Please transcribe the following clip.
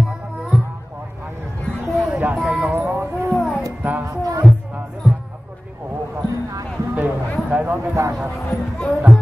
อย่าใจร้อน นะ เรื่องการขับรถนี่โอ้โหครับ ใจร้อนไม่ได้ครับ